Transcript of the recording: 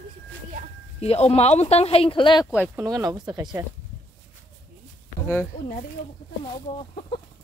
Ya, o ma, omo tang hai khala kuai phunugan obo se kaisa. O nari obo khe tamo obo.